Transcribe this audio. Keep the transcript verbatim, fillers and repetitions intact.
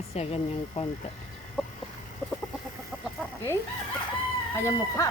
Siya ganyan konti. Okay? Kanya mukha.